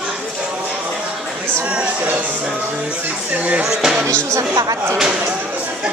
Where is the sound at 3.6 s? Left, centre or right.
Centre.